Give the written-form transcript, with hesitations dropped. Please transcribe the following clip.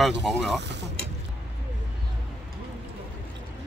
이거 먹으면.